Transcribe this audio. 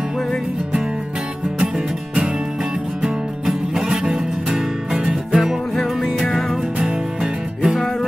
Away. But that won't help me out if I'd